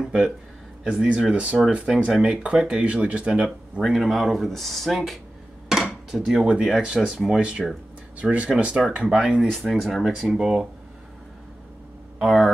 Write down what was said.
But as these are the sort of things I make quick, I usually just end up wringing them out over the sink to deal with the excess moisture. So we're just going to start combining these things in our mixing bowl. Our